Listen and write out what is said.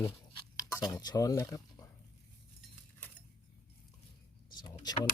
2 ช้อนนะครับ2 ช้อน